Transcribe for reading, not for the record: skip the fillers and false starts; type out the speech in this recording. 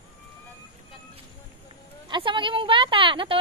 Asa mag imong bata? Nato.